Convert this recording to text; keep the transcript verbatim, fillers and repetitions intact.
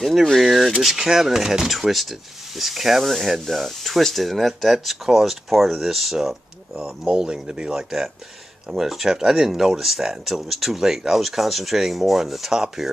In the rear, this cabinet had twisted. This cabinet had uh, twisted, and that, that's caused part of this uh, uh, molding to be like that. I'm gonna have to, I didn't notice that until it was too late. I was concentrating more on the top here.